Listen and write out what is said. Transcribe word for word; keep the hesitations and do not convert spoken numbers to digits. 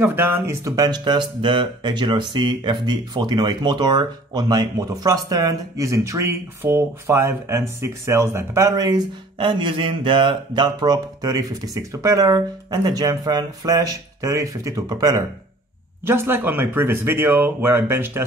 I've done is to bench test the H G L R C F D fourteen oh eight motor on my Motothrust stand using three, four, five and six cells LiPo batteries and using the Dalprop thirty fifty-six propeller and the Gemfan Flash thirty fifty-two propeller. Just like on my previous video where I bench tested